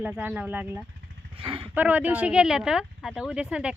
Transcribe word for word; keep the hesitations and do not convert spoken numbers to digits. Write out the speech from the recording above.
आणावं लागला. परवा दिवशी गेल्या तर आता उद्या संध्याकाळी.